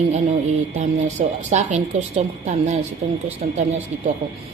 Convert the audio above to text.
Ano, i-thumbnail. So, sa akin, custom thumbnails. Itong custom thumbnails dito ako.